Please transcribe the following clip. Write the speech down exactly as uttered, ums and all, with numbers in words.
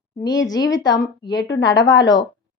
నీ జీవితం ఎటు నడవాలో.